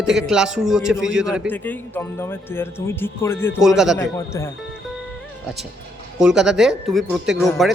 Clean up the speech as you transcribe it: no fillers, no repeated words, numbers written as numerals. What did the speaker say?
থেকে ক্লাস শুরু হচ্ছে ফিজিওথেরাপি? থেকেই দমদমে তুমি ঠিক করে দিয়ে কলকাতাতে? একমাত্র, হ্যাঁ। আচ্ছা, কলকাতাতে তুমি প্রত্যেক রোববারে।